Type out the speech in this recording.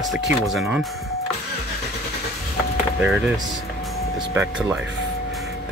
The key wasn't on. But there it is. It's back to life.